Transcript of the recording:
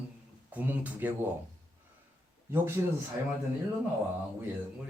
구멍 두 개고 욕실에서 사용할 때는 일로 나와. 위에.